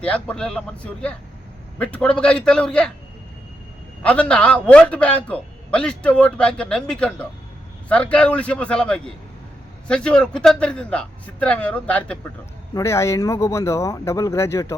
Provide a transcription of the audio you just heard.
ಯಾಕೆ ಬರಲಿಲ್ಲ ಮನಸ್ಸು ಇವ್ರಿಗೆ? ಬಿಟ್ಟು ಕೊಡಬೇಕಾಗಿತ್ತಲ್ಲ ಇವ್ರಿಗೆ. ಅದನ್ನ ವೋಟ್ ಬ್ಯಾಂಕು, ಬಲಿಷ್ಠ ವೋಟ್ ಬ್ಯಾಂಕ್ ನಂಬಿಕೊಂಡು ಸರ್ಕಾರ ಉಳಿಸುವ ಸಲುವಾಗಿ ಸಚಿವರು ಕುತಂತ್ರದಿಂದ ಸಿದ್ದರಾಮಯ್ಯವರು ದಾರಿ ತಪ್ಪಿಟ್ರು. ನೋಡಿ, ಆ ಹೆಣ್ಮಗು ಬಂದು ಡಬಲ್ ಗ್ರ್ಯಾಜುಯೇಟು.